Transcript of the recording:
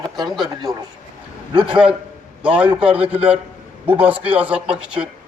Olduklarını da biliyoruz. Lütfen daha yukarıdakiler bu baskıyı azaltmak için.